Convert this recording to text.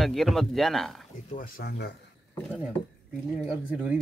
गिर मत जाना। ये तो आसांगा। पीली और किसी डोरी।